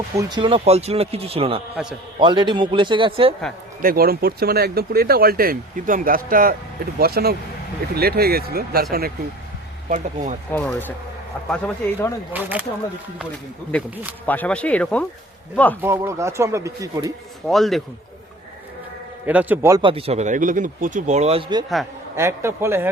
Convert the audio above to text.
ফুল ছিল না, ফল ছিল না, কিছু ছিল না। আচ্ছা। অলরেডি মুকুল এসে গেছে। হ্যাঁ। এটা গরম পড়ছে মানে একদম পুরো, এটা অল টাইম। কিন্তু আমি গাছটা একটু বসানো একটু লেট হয়ে গেছিল, যার কারণে একটু ফলটা কম আছে। কম রয়েছে। আর পাশাপাশি এই ধরনের বড় গাছও আমরা বিক্রি করি কিন্তু। দেখুন পাশাপাশি এরকম বাহ বড় বড় গাছও আমরা বিক্রি করি। ফল দেখুন। এটা হচ্ছে বলপাতি সবেদা, এগুলো কিন্তু প্রচুর বড় আসবে। হ্যাঁ। একটা ফল।